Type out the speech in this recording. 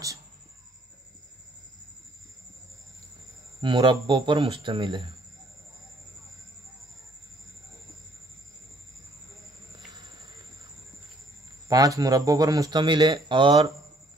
मुरब्बों पर मुश्तमिल है। 5 मुरब्बों पर मुश्तमिल है और।